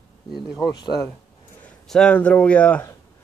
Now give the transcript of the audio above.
Inne kors där. Sen drog jag.